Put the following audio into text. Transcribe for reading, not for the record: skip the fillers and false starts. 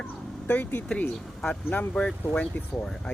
33 at number 24.